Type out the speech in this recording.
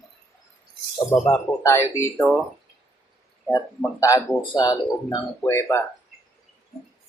Pababa po tayo dito at magtago sa loob ng kuweba.